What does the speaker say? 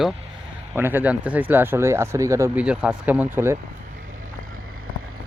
অনেকে জানতে চাইছিল আসলে আছুরিঘাটের ব্রিজের কাজ কেমন চলে।